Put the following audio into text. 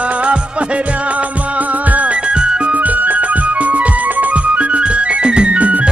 पहरा मां।